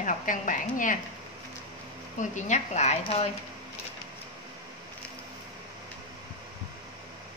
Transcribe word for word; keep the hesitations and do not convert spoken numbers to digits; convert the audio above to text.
Học căn bản nha. Phương chỉ nhắc lại thôi.